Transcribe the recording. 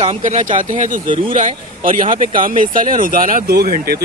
काम करना चाहते हैं तो ज़रूर आएँ और यहाँ पे काम में हिस्सा लें रोज़ाना 2 घंटे। तो।